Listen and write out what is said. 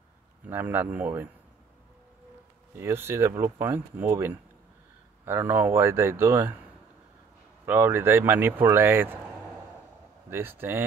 And I'm not moving. You see the blue point moving. I don't know why they do it. Probably they manipulate this thing.